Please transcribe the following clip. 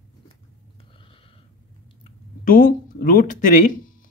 2 root 3।